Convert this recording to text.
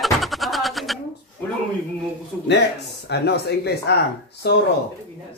Next, ano sa English ang sorrow?